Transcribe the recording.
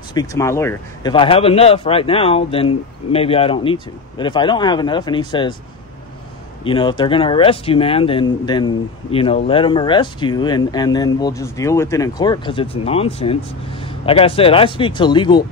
Speak to my lawyer. If I have enough right now, then maybe I don't need to. But if I don't have enough and he says, you know, if they're going to arrest you, man, then you know, let them arrest you, and then we'll just deal with it in court because it's nonsense. Like I said, I speak to legal